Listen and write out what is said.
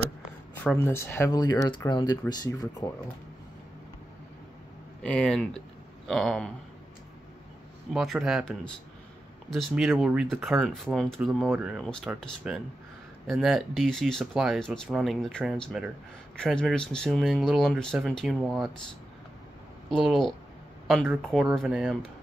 From this heavily earth grounded receiver coil. And watch what happens. This meter will read the current flowing through the motor and it will start to spin. And that DC supply is what's running the transmitter. Transmitter is consuming a little under 17 watts, a little under quarter of an amp.